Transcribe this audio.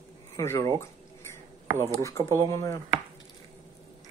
Жирок. Лаврушка поломанная.